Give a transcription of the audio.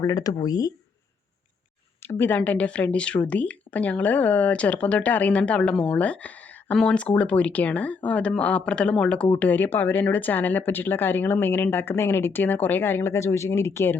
അവളുടെ അടുത്ത് പോയി. അപ്പോൾ ഇതാണ് എന്റെ ഫ്രണ്ട് ശ്രുതി. അപ്പം ഞങ്ങൾ ചെറുപ്പം തൊട്ടേ അറിയുന്നുണ്ട് അവളുടെ മോള്. ആ മോൻ സ്കൂളിൽ പോയിരിക്കുകയാണ്. അത് അപ്പുറത്തുള്ള മോളുടെ കൂട്ടുകാരി. അപ്പോൾ അവരെന്നോട് ചാനലിനെ പറ്റിയിട്ടുള്ള കാര്യങ്ങളും എങ്ങനെ ഉണ്ടാക്കുന്നത്, എങ്ങനെ എഡിറ്റ് ചെയ്യുന്ന കുറേ കാര്യങ്ങളൊക്കെ ചോദിച്ചിങ്ങനെ ഇരിക്കുകയായിരുന്നു.